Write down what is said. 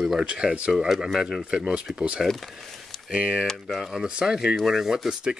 Large head, so I imagine it would fit most people's head. And on the side here, you're wondering what the stick